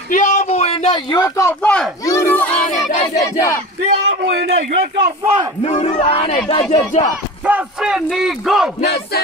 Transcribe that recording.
တရားမဝင်တဲ့ရွေးကောက်ပွဲ လူလူအားနဲ့တိုက်ချက်ကြ တရားမဝင်တဲ့ရွေးကောက်ပွဲ လူလူအားနဲ့တိုက်ချက်ကြ ဖက်စစ်နီကို 20။